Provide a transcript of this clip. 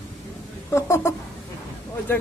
O.